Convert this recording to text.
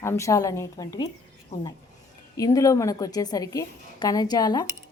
అంశాలు అనేటువంటివి ఉన్నాయి. ఇందులో మనకు వచ్చేసరికి కణజాల